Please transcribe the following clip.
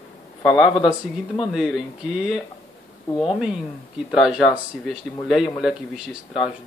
Falava da seguinte maneira, em que o homem que trajasse se veste de mulher e a mulher que vestisse traje.